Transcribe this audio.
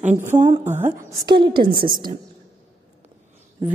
and form a skeleton system.